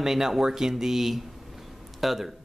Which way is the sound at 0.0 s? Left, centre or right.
Centre.